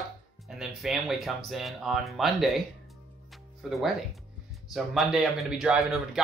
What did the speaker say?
And then family comes in on Monday for the wedding. So Monday I'm going to be driving over to